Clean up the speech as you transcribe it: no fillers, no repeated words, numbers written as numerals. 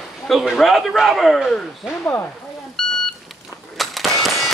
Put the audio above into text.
Because we robbed the robbers! Stand by.